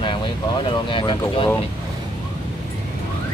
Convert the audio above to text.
Nè, nguyên cổ luôn nha. Nguyên cục luôn.